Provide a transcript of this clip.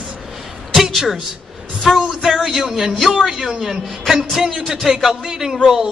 Teachers, through their union, your union, continue to take a leading role.